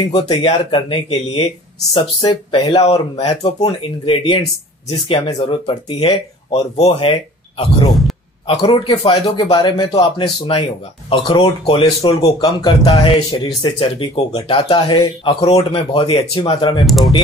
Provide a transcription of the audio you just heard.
को तैयार करने के लिए सबसे पहला और महत्वपूर्ण इंग्रेडिएंट्स जिसकी हमें जरूरत पड़ती है और वो है अखरोट। अखरोट के फायदों के बारे में तो आपने सुना ही होगा। अखरोट कोलेस्ट्रॉल को कम करता है, शरीर से चर्बी को घटाता है। अखरोट में बहुत ही अच्छी मात्रा में प्रोटीन।